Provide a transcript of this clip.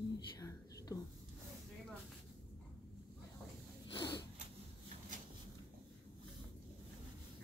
Сейчас, что?